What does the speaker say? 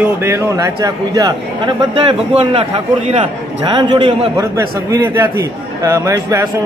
બહેનો નાચ્યા કૂદ્યા અને બધાએ ભગવાનના ઠાકોરજીના જાન જોડી અમે ભરતભાઈ સંઘવીને ત્યાંથી મહેશભાઈ આસોલ.